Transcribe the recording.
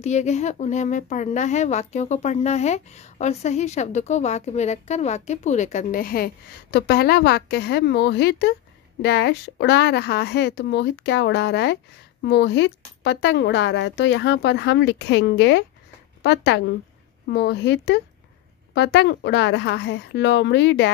दिए गए हैं, उन्हें हमें पढ़ना है, वाक्यों को पढ़ना है और सही शब्द को वाक्य में रखकर वाक्य पूरे करने हैं। तो पहला वाक्य है मोहित डैश उड़ा रहा है। तो मोहित क्या उड़ा रहा है? मोहित पतंग उड़ा रहा है। तो यहाँ पर हम लिखेंगे पतंग। मोहित पतंग उड़ा रहा है। लोमड़ी।